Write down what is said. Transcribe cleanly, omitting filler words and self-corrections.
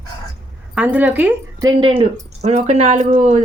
అందులోకి రెండు రెండు ఒక 4.